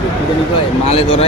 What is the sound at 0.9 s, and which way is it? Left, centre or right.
Speech, left.